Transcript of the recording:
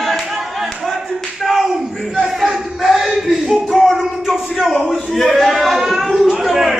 Bathi mhlawumbe They said maybe ukhona umuntu ofike wawisa. Somebody pushed the